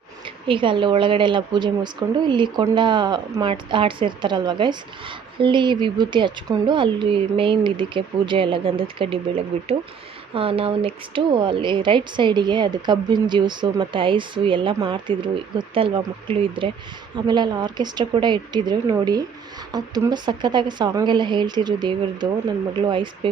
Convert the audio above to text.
ಈಗ ಅಲ್ಲಿ ಒಳಗಡೆ ಎಲ್ಲ ಪೂಜೆ ಮುಗಿಸ್ಕೊಂಡು ಇಲ್ಲಿ ಕೊಂಡ ಆಡಿಸಿರ್ತಾರಲ್ವ ಗೈಸ್, ಅಲ್ಲಿ ವಿಭೂತಿ ಹಚ್ಕೊಂಡು ಅಲ್ಲಿ ಮೇಯ್ನ್ ಇದಕ್ಕೆ ಪೂಜೆ ಎಲ್ಲ ಗಂಧದ ಕಡ್ಡಿ ಬೆಳಗ್ಬಿಟ್ಟು ನಾವು ನೆಕ್ಸ್ಟು ಅಲ್ಲಿ ರೈಟ್ ಸೈಡಿಗೆ ಅದು ಕಬ್ಬಿನ ಜ್ಯೂಸು ಮತ್ತು ಐಸು ಎಲ್ಲ ಮಾರ್ತಿದ್ರು. ಗೊತ್ತಲ್ವ ಮಕ್ಕಳು ಇದ್ದರೆ. ಆಮೇಲೆ ಅಲ್ಲಿ ಆರ್ಕೆಸ್ಟ್ರಾ ಕೂಡ ಇಟ್ಟಿದ್ರು ನೋಡಿ. ಅದು ತುಂಬ ಸಖತ್ತಾಗಿ ಸಾಂಗೆಲ್ಲ ಹೇಳ್ತಿದ್ರು ದೇವ್ರದ್ದು. ನನ್ನ ಮಗಳು ಐಸ್.